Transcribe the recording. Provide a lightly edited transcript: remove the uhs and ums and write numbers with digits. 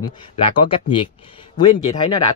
Là có cách nhiệt. Quý anh chị thấy nó đã.